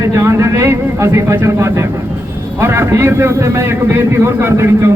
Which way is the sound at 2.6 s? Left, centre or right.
Right.